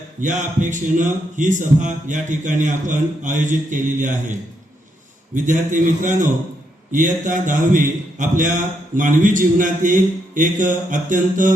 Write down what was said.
या अपेक्षेनं ही सभा या ठिकाणी आपण आयोजित केलेली आहे. विद्यार्थी मित्रांनो, इयत्ता 10वी आपल्या मानवी जीवनातील एक अत्यंत.